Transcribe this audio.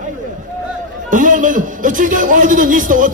Uyalmaydi. Ichingda oldida nechta ot.